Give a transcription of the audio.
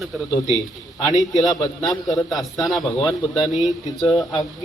करत होती आणि तिला बदनाम करत असताना भगवान बुद्धांनी तिचं अगदी.